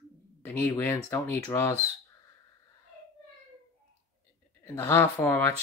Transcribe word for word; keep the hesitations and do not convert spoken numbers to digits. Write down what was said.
They need wins, don't need draws. In the half four match,